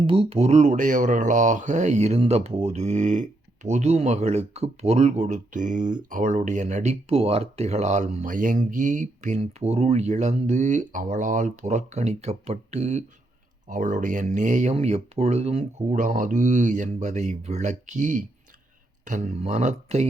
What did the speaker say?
முன்பு பொருள் உடையவர்களாக இருந்தபோது பொதுமகளுக்கு பொருள் கொடுத்து அவளுடைய நடிப்பு வார்த்தைகளால் மயங்கி பின் பொருள் இழந்து அவளால் புறக்கணிக்கப்பட்டு அவளுடைய நேயம் எப்பொழுதும் கூடாது என்பதை விளக்கி தன் மனத்தை.